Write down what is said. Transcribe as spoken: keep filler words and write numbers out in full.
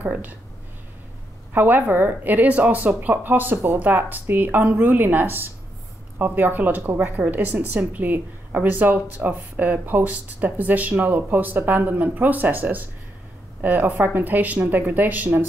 However, it is also possible that the unruliness of the archaeological record isn't simply a result of uh, post-depositional or post-abandonment processes uh, of fragmentation and degradation and